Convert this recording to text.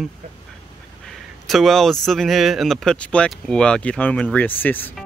2 hours sitting here in the pitch black. We'll get home and reassess.